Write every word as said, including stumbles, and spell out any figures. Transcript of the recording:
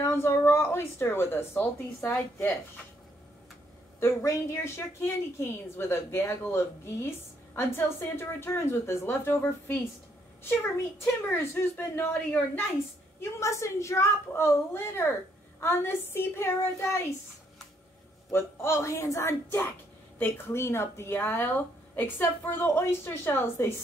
Downs a raw oyster with a salty side dish. The reindeer share candy canes with a gaggle of geese until Santa returns with his leftover feast. Shiver me timbers, who's been naughty or nice? You mustn't drop a litter on this sea paradise. With all hands on deck, they clean up the isle, except for the oyster shells. They